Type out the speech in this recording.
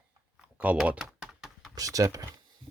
Koło od przyczepy.